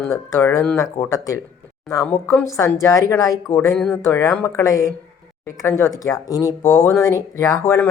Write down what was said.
തൊഴുന്ന കൂട്ടത്തിൽ നമുക്കും സഞ്ചാരികളായി കൂടെ നിന്ന് തൊഴാം മക്കളെ. വിക്രം ചോദിക്കുക, ഇനി പോകുന്നതിന് രാഹുകാലം.